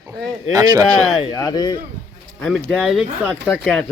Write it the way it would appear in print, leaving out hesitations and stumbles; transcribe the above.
এ 100, 100। ভাই, আরে আমি ডাইরেক্ট চারটা ক্যাট।